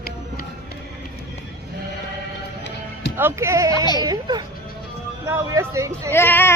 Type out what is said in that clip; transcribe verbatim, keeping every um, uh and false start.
Okay. Now we are same same. Yeah.